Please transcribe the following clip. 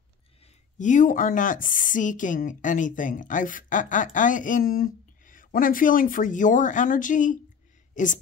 You are not seeking anything. What I'm feeling for your energy is